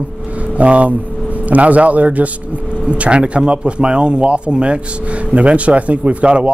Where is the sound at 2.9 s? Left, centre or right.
Right.